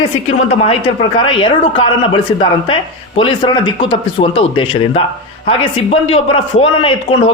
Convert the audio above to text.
ಸಿಕ್ಕಿರುವಂತ ಮಾಹಿತಿಯ ಪ್ರಕಾರ ಎರಡು ಕಾರನ್ನ ಬಳಸಿದ್ದಾರಂತೆ ಪೊಲೀಸರನ್ನ ದಿಕ್ಕು ತಪ್ಪಿಸುವಂತ ಉದ್ದೇಶದಿಂದ. ಹಾಗೆ ಸಿಬ್ಬಂದಿಯೊಬ್ಬರ ಫೋನ್ ಅನ್ನ ಎತ್ಕೊಂಡು.